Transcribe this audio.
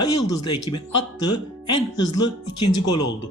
Ay Yıldızlı ekibin attığı en hızlı ikinci gol oldu.